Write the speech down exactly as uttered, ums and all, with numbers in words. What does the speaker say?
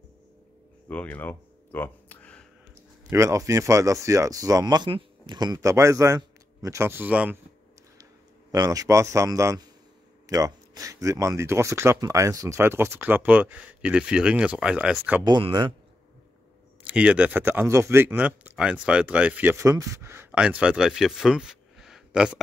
So, genau. So. Wir werden auf jeden Fall das hier zusammen machen. Ihr könnt mit dabei sein, mit Can zusammen. Wenn wir noch Spaß haben dann. Ja, hier sieht man die Drosselklappen, eins und zwei Drosselklappe. Hier die vier Ringe, ist auch alles, alles Carbon, ne? Hier der fette Ansaugweg, ne? eins, zwei, drei, vier, fünf. eins, zwei, drei, vier, fünf. Das ist